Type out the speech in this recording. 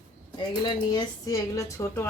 এগুলো নিয়ে এসেছি, এগুলো ছোট।